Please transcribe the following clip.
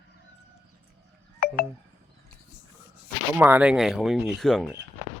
เขามาได้ไงเขาไม่มีเครื่องเนี่ย